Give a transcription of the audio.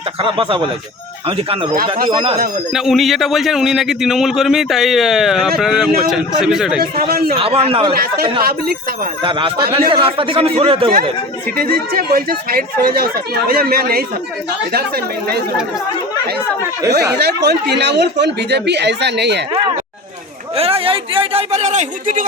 খারাপ ভাষা বলেছে। আমি বলছি, কেন রোডটা কি ওনার? না, উনি যেটা বলছেন, উনি নাকি তৃণমূল কর্মী, তাই আপনারা এরকম করছেন, সে বিষয়টা কি? আবার না। পাবলিক সাবাল। তা রাস্তা ফেলছে, রাস্তা থেকে আমি সরে যেতে বলে। সিটে দিচ্ছে, বলছে সাইড সরে যাও স্যার। বলছে मैं नहीं सर, इधर से मैं नहीं सर, इधर कौन तृणमूल, कौन बीजेपी, ऐसा नहीं है। এরা এই ড্রাইভার, এরা হুজুরি।